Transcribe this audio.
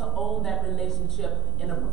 Own that relationship in a